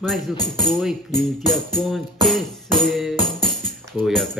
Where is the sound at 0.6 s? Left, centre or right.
Centre.